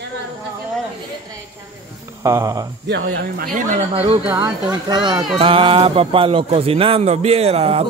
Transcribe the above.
Ajá. Viejo, ya me imagino la Maruca antes en cada cocinando. Ah, papá, los cocinando, viera.